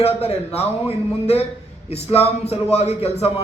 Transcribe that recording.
ಹೇಳ್ತಾರೆ, ನಾವು ಇನ್ನು ಮುಂದೆ ಇಸ್ಲಾಂ ಸಲುವಾಗಿ ಕೆಲಸ.